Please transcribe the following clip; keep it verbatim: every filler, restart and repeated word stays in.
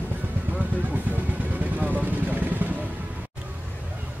Maar dat is goed zo. Dat ik nou dan niet zijn.